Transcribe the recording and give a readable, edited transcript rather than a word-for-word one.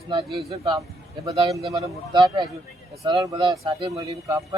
જે છે કામ એ બધા એમને મને મુદ્દા આપ્યા છે, એ સરળ બધા સાથે મળીને કામ.